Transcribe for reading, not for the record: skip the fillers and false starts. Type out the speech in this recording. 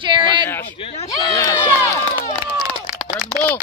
Jared. Yeah. Grab the ball.